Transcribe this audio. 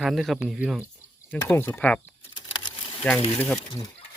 านด้วยครับนี่พี่น้องยังคงสภาพ อย่างดีเลยครับนี่